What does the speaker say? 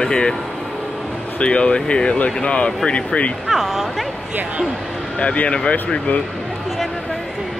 Here. See over here looking all pretty, pretty. Oh, thank you. Happy anniversary, boo. Happy anniversary.